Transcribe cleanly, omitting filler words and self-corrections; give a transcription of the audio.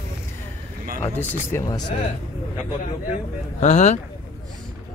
Audio sistemasi. Kapot yo'qmi? Ha.